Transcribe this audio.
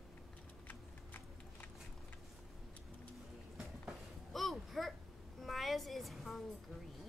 Ooh, Maya's is hungry.